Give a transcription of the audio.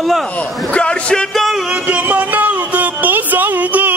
Karşı dağ duman aldı, buz aldı.